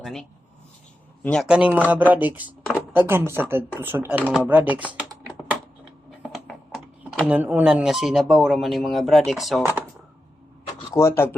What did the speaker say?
Ani. Nya kaning mga Bradix, daghan sa sud-an mga Bradix. Inununan nga sinabaw ra man ni mga Bradix, so kuha tag.